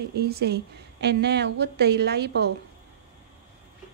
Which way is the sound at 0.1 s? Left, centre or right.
Right.